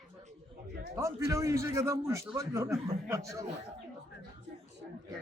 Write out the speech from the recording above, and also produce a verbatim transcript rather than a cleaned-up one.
Tam pilavı yiyecek adam bu işte. Bak gördün mü? Maşallah.